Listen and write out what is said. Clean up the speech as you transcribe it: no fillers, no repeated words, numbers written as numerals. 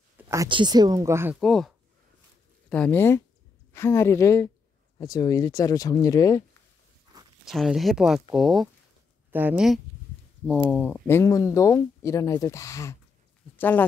아치 세운 거 하고, 그 다음에 항아리를 아주 일자로 정리를 잘 해보았고, 그 다음에 뭐 맥문동 이런 아이들 다 잘라.